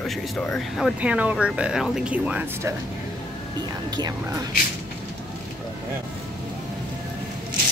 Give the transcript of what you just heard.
Grocery store. I would pan over, but I don't think he wants to be on camera. Right now.